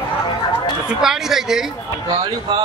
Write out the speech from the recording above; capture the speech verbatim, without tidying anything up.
तो सुपारी दे दे। सुपारी खा।